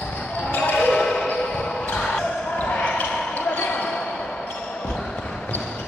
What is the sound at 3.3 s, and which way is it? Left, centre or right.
Basketball bounce, left.